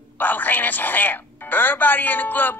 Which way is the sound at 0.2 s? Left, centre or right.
Left.